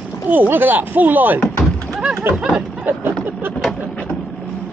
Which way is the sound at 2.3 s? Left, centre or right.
Centre.